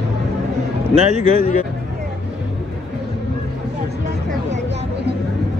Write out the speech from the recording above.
No, you good, you good.